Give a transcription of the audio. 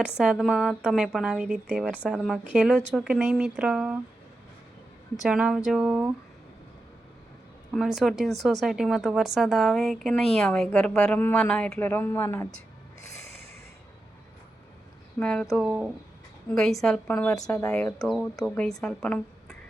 વરસાદમાં તમે પણ આવી રીતે વરસાદમાં ખેલો છો કે નહીં મિત્ર, જણાવજો. અમારી સોસાયટીમાં તો વરસાદ આવે કે નહીં આવે, ગરબા રમવાના એટલે રમવાના જ. મારે તો ગઈ સાલ પણ વરસાદ આવ્યો હતો, તો ગઈ સાલ પણ.